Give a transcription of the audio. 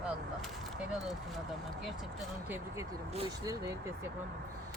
Vallahi helal olsun adama. Gerçekten onu tebrik ediyorum. Bu işleri de herkes yapamaz.